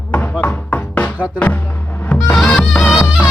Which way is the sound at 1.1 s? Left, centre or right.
Right.